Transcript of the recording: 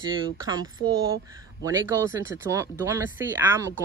Do come fall, when it goes into dormancy, I'm